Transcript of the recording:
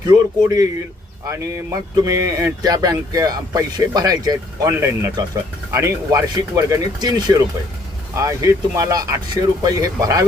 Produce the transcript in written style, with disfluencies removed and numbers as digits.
QR code येईल आणि मग तुम्ही त्या बँके पैसे भरायचे आहेत ऑनलाईनच असं. आणि वार्षिक वर्गणी 300 रुपये. हे तुम्हाला 800 रुपये हे भरावे.